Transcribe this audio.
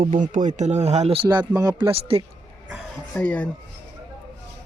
Bubong po ay talagang halos lahat mga plastic. Ayan.